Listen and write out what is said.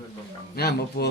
งามบ่ปู